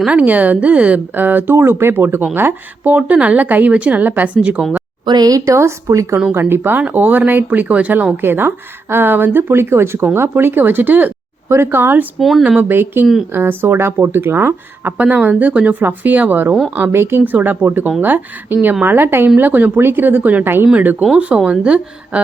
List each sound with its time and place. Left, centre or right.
0.1 s speech: right
5.2 s speech: right
5.5 s a woman's voice: right
6.5 s speech: right
8.1 s speech: right
11.4 s speech: right
14.9 s speech: right
21.2 s speech: right